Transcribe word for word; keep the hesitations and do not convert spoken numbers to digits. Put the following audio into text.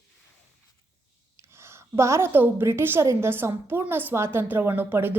ಭಾರತವು ಬ್ರಿಟಿಷರಿಂದ ಸಂಪೂರ್ಣ ಸ್ವಾತಂತ್ರ್ಯವನ್ನು ಪಡೆದು.